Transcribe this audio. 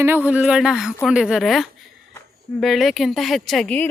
ಹುಲ್ಲುಗಳನ್ನ ಹಾಕ್ಕೊಂಡಿದ್ದಾರೆ ಬೆಳೆಕ್ಕಿಂತ ಹೆಚ್ಚಾಗಿ.